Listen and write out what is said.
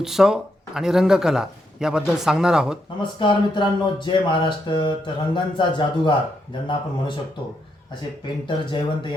उत्सव आणि रंगकला याबद्दल सांगणार आहोत. नमस्कार मित्रांनो, जय महाराष्ट्र. तर रंगांचा जादूगार ज्यांना आपण म्हणू शकतो असे पेंटर जयवंत.